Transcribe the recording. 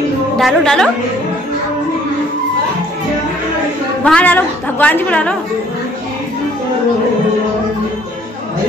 डालो डालो, वहां डालो, भगवान जी को डालो।